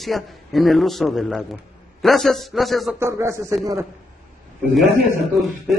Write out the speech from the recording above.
En el uso del agua. Gracias, gracias doctor, gracias señora. Pues gracias a todos ustedes.